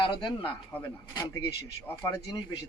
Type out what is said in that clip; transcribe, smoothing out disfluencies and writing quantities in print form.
আরো দেন না, হবে না, ওখান থেকেই শেষ। অফারের জিনিস বেশি।